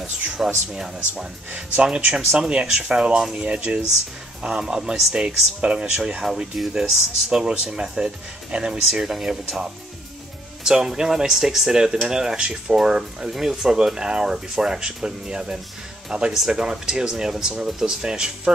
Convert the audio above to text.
Trust me on this one. So I'm going to trim some of the extra fat along the edges of my steaks, but I'm going to show you how we do this slow roasting method, and then we sear it on the oven top. So I'm going to let my steaks sit out. They've been out actually for about an hour before I actually put them in the oven. Like I said, I've got my potatoes in the oven, so I'm going to let those finish first.